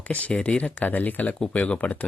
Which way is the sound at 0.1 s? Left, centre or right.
Left.